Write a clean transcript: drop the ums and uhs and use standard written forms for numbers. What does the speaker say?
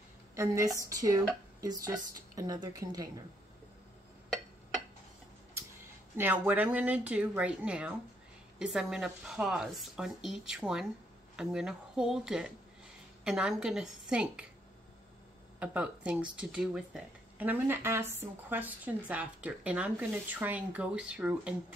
And this too is just another container. Now what I'm going to do right now is I'm going to pause on each one. I'm going to hold it and I'm going to think about things to do with it. And I'm going to ask some questions after, and I'm going to try and go through and